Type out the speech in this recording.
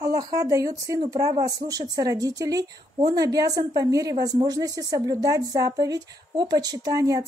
Алаха дает сыну право ослушаться родителей, он обязан по мере возможности соблюдать заповедь о почитании.